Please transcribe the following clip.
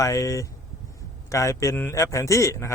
กลายเป็นแอปแผนที่นะครั